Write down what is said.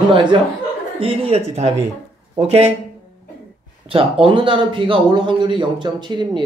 맞아? 1이었지, 답이. 오케이? 자, 어느 날은 비가 올 확률이 0.7입니다.